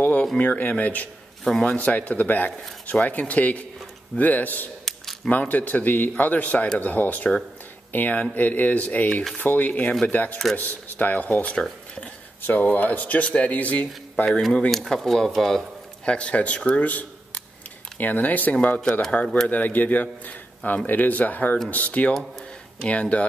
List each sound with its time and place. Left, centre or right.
0.0 s a sound: left
0.4 s a man's voice: left
1.4 s speech: centre
1.8 s a man's voice: left
4.8 s camera: centre
5.3 s a man's voice: left
14.7 s speech: centre
16.1 s a man's voice: centre
19.2 s speech: centre
19.5 s a man's voice: left